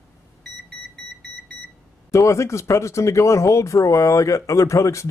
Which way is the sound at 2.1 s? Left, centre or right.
Left.